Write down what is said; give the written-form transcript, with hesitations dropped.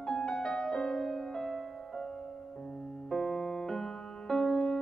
(no speech)